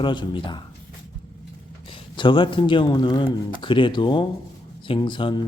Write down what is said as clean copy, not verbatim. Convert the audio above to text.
썰어줍니다. 저 같은 경우는 그래도 생선